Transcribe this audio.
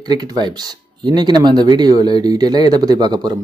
Cricket vibes. இன்னைக்கு நம்ம இந்த வீடியோவில் டீட்டெயிலாக எதை பற்றி பார்க்க போகிறோம்?